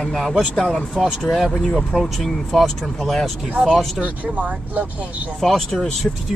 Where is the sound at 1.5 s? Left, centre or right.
Centre.